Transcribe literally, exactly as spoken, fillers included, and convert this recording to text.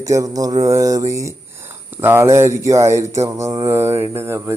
അറുന്നൂറ് രൂപ ഇറങ്ങി നാളെ ആയിരിക്കും ആയിരത്തി അറുന്നൂറ് രൂപ വീണ്ടും.